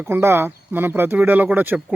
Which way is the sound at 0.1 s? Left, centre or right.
Right.